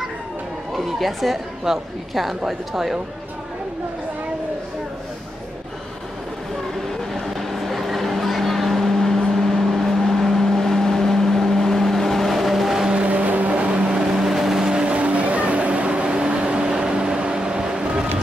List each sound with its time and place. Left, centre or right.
0.7 s a woman's voice: centre
7.2 s vehicle: centre
12.9 s vehicle: right
13.8 s vehicle: centre